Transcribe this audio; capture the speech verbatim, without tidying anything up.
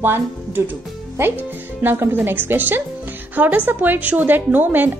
One Dudu, right? Now come to the next question. How does the poet show that no man